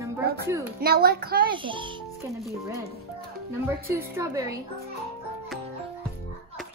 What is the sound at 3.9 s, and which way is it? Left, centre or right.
Speech, centre.